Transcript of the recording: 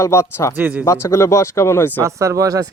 বাচ্চা। জি। বাচ্চাগুলোর বয়স কেমন হয়েছে? বাচ্চার বয়স।